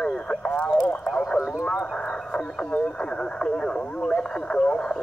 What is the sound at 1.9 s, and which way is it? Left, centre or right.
Radio, centre.